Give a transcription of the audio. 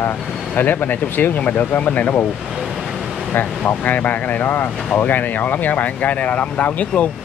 Hơi lép bên này chút xíu nhưng mà được bên này nó bù. Nè, 1 2 3, cái này nó ôi gai này nhỏ lắm nha các bạn, gai này là đâm đau nhất luôn.